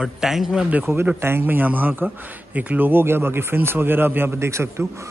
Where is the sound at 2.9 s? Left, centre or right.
Right.